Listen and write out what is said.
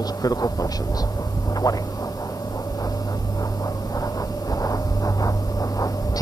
Critical functions. 20.